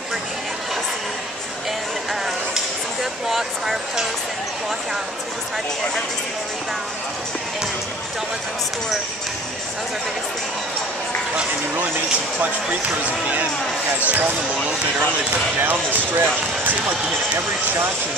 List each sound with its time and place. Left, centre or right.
2.5 s a sound: centre
13.0 s speech: right
15.6 s speech: right